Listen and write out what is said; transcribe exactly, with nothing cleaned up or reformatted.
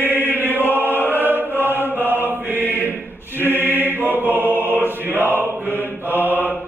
Lilioară trandafir și cocoșii au cântat.